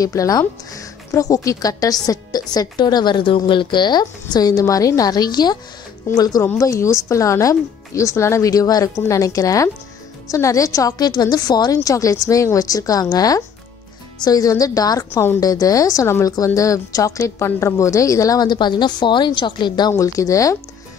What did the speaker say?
ஷேப்லலாம். அப்புறம் cookie cutter செட்டோட வருது உங்களுக்கு. ஸோ இந்த மாதிரி நிறைய உங்களுக்கு ரொம்ப யூஸ்ஃபுல்லான வீடியோவாக இருக்கும்னு நினைக்கிறேன். ஸோ நிறைய சாக்லேட் வந்து ஃபாரின் சாக்லேட்ஸுமே இவங்க வச்சுருக்காங்க. ஸோ இது வந்து டார்க் பவுண்ட் இது. ஸோ நம்மளுக்கு வந்து சாக்லேட் பண்ணுறம்போது இதெல்லாம் வந்து பார்த்திங்கன்னா ஃபாரின் சாக்லேட் தான் உங்களுக்கு இது.